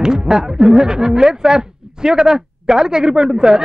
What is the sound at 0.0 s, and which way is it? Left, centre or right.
Speech, centre.